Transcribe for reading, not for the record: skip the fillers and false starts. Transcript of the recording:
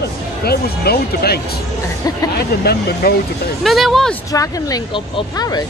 There was no debate. I remember no debate. No, there was Dragon Link or Paris.